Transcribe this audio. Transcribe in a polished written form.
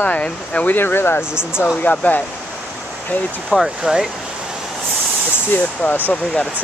And we didn't realize this until we got back. Pay to park, right? Let's see if somebody got a